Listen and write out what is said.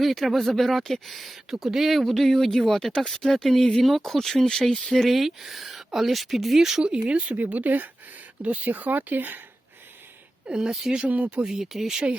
Треба забирати, то куди я буду його дівати? Так сплетений вінок, хоч він ще й сирий, але ж підвішу, і він собі буде досихати на свіжому повітрі. І ще й